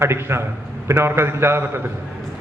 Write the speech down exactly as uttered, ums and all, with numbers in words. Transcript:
അഡിക്ഷനാണ്. പിന്നെ അവർക്കതില്ലാതെ പറ്റത്തില്ല.